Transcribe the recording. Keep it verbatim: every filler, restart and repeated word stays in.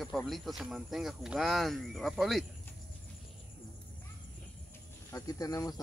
Que Pablito se mantenga jugando. ¿Ah, Pablito? Aquí tenemos.